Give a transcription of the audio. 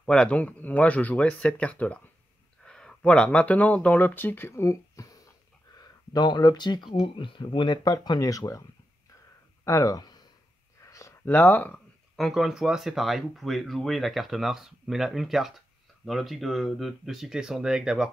Voilà, donc moi je jouerai cette carte-là. Voilà, maintenant dans l'optique où vous n'êtes pas le premier joueur. Alors, là, encore une fois, c'est pareil, vous pouvez jouer la carte Mars, mais là, une carte, dans l'optique de cycler son deck, d'avoir